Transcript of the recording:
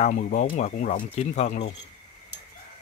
Cao 14 và cũng rộng 9 phân luôn.